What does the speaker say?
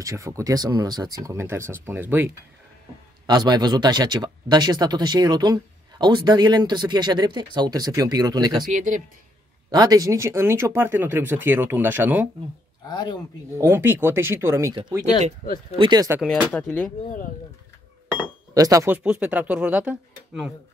Ce a făcut? Ia să-mi lăsați în comentarii să-mi spuneți, băi, ați mai văzut așa ceva? Dar și ăsta tot așa e rotund? Auzi, dar ele nu trebuie să fie așa drepte? Sau trebuie să fie un pic rotunde? Trebuie să fie drepte. A, deci în nicio parte nu trebuie să fie rotund așa, nu? Nu. Are un pic de... Un pic, o teșitură mică. Uite, ăsta că mi-a arătat Ilie. Ăsta a fost pus pe tractor vreodată? Nu.